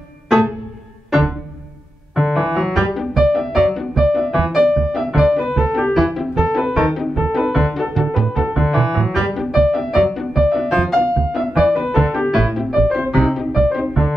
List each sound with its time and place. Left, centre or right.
2.1 s music: centre